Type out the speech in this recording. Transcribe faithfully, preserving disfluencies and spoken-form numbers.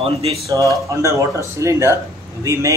On this uh, underwater cylinder we make.